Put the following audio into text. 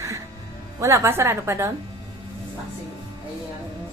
Wala pa, sarado pa doon? Pasig. Ay, ang